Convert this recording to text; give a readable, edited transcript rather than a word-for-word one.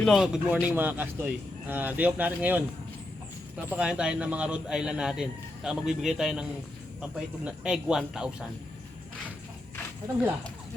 Hello, good morning mga kastoy. Day off natin ngayon. Papakain tayo ng mga Rhode Island natin. Saka magbibigay tayo ng pampaitlog na egg 1,000. Ano sila?